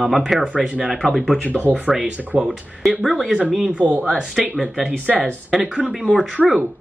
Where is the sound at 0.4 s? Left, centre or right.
Right.